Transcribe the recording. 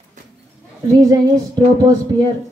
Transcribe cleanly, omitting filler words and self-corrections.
Reason is troposphere.